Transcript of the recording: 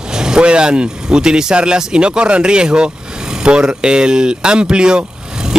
Puedan utilizarlas y no corran riesgo por el amplio.